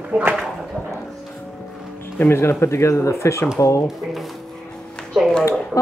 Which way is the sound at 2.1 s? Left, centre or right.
Left.